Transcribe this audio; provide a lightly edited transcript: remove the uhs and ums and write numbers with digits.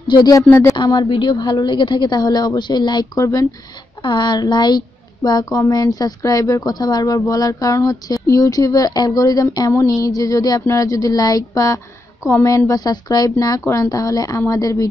যদি আপনাদের আমার ভিডিও ভালো লেগে থাকে তাহলে অবশ্যই লাইক করবেন। আর লাইক বা কমেন্ট সাবস্ক্রাইবের কথা বারবার বলার কারণ হচ্ছে ইউটিউবের অ্যালগোরিদম এমনই যে যদি আপনারা লাইক বা কমেন্ট বা সাবস্ক্রাইব না করেন তাহলে আমাদের।